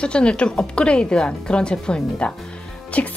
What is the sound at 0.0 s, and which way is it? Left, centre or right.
A woman's voice, left.